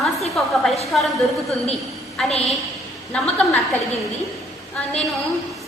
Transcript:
సమస్యకు ఒక పరిష్కారం దొరుకుతుంది అనే నమ్మకం నాకు కలిగింది. నేను.